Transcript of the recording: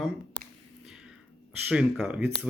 Шинка від